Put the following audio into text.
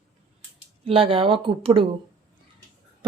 ఇలాగా ఒక ఇప్పుడు.